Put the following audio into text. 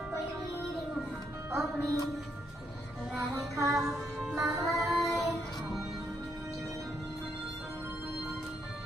Waiting for me that I call my home.